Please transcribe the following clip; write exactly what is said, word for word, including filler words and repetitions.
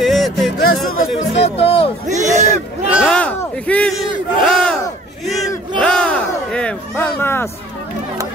Este ¡Jesús ¡Hip! ¡Ra! ¡Hip! ¡Ra! ¡Ra! Bien, palmas.